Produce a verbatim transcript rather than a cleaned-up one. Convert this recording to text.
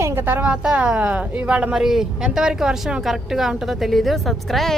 ఇంకా తర్వాత ఇవాళ మరి ఎంతవరకు వర్షం కరెక్ట్గా ఉంటుందో తెలియదు. సబ్స్క్రైబ్.